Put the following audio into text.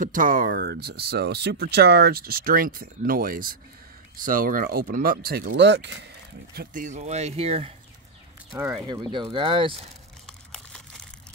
Petards. So supercharged strength noise. So we're gonna open them up and take a look. Let me put these away here. All right, here we go, guys.